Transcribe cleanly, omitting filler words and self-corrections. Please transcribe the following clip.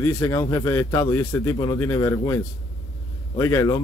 Dicen a un jefe de Estado y ese tipo no tiene vergüenza. Oiga, el hombre.